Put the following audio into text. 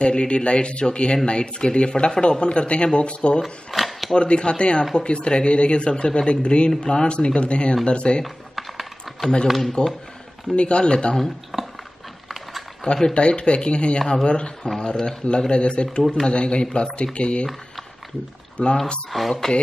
LED lights जो कि है नाइट्स के लिए। फटाफट ओपन करते हैं बॉक्स को और दिखाते हैं आपको किस तरह के। देखिए सबसे पहले ग्रीन प्लांट्स निकलते हैं अंदर से, तो मैं जो इनको निकाल लेता हूँ। काफ़ी टाइट पैकिंग है यहाँ पर और लग रहा है जैसे टूट ना जाए कहीं प्लास्टिक के ये प्लांट्स। ओके।